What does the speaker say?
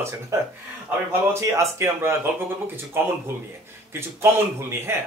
আছেন? আমি ভালো আছি। আজকে আমরা গল্প করব কিছু কমন ভুল নিয়ে, হ্যাঁ।